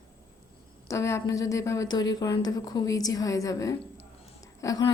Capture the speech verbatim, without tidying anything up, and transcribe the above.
তবে আপনি যদি এভাবে তৈরি করেন তবে খুব ইজি হয়ে যাবে। এখন।